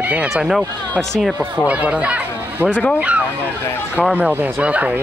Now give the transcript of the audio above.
Dance. I know I've seen it before, but what is it called? Carmel Dancer. Carmel Dancer, okay.